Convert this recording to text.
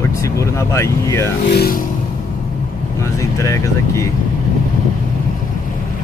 Porto Seguro na Bahia. Nas entregas aqui.